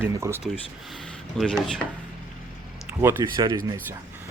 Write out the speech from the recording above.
Не користуюсь. Лежить. От і вся різниця.